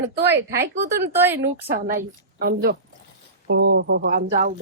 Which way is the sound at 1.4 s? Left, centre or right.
Right.